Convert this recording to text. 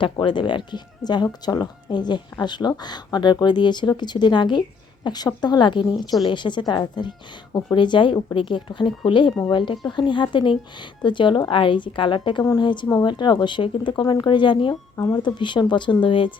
করে দেবে আর কি। যাই হোক চলো, এই যে আসলো, অর্ডার করে দিয়েছিল কিছুদিন আগেই, এক সপ্তাহ লাগেনি চলে এসেছে তাড়াতাড়ি। উপরে যাই, উপরে গিয়ে একটুখানি খুলে মোবাইলটা একটুখানি হাতে নেই। তো চলো, আর এই যে কালারটা কেমন হয়েছে মোবাইলটার অবশ্যই কিন্তু কমেন্ট করে জানিও, আমার তো ভীষণ পছন্দ হয়েছে।